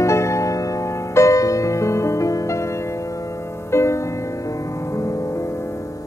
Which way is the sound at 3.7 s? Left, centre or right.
Left.